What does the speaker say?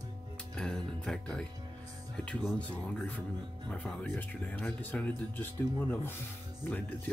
And in fact, I had two loads of laundry from my father yesterday, and I decided to just do one of them. And I did the